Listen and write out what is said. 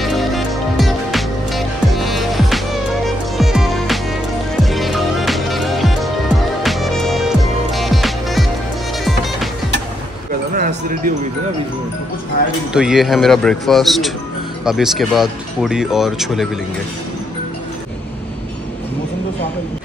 ना एसिडिटी हो गई थी ना बीच में, तो कुछ खाया भी नहीं। तो ये है मेरा ब्रेकफास्ट। अब इसके बाद पूड़ी और छोले भी लेंगे। मौसम तो साफ है।